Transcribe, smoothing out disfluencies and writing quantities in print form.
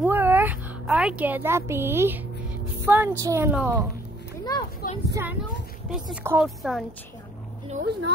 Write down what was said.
We are gonna be Fun Channel. It's not Fun Channel. This is called Fun Channel. No, it's not.